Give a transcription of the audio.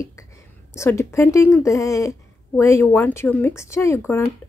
So depending the way you want your mixture, you're gonna